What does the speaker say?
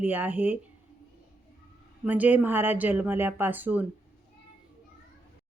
आहे. म्हणजे महाराज जन्मल्यापासून.